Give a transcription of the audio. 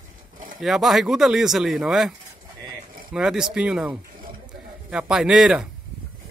E é a barriguda lisa ali, não é? É. Não é de espinho, não. É a paineira.